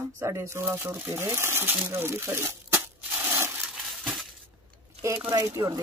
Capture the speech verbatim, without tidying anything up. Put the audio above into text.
साढ़े सोलह सौ रुपये रेट, शिपिंग रहेगी फ्री। एक वैरायटी और।